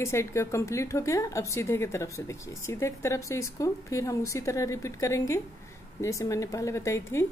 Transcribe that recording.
Side का complete हो गया। अब सीधे की तरफ से देखिए, सीधे की तरफ से इसको फिर हम उसी तरह रिपीट करेंगे जैसे मैंने पहले बताई थी।